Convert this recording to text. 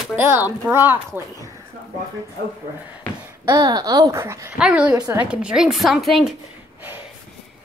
Ugh, broccoli. It's not broccoli, it's okra. Ugh, okra. I really wish that I could drink something.